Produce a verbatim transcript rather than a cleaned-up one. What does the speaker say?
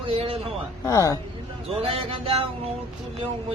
ಹೇಳಿಲ್ಲ. ಹಾ. ಜೋಗ ಯಾಕಂದ.